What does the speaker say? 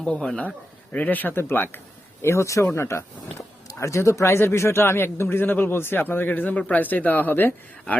হয় না। রেডের সাথে ব্ল্যাক, এ হচ্ছে ওড়নাটা। আর যেহেতু প্রাইসের বিষয়টা আমি একদম রিজনেবল বলছি, আপনাদেরকে রিজনেবল প্রাইসটাই দেওয়া হবে। আর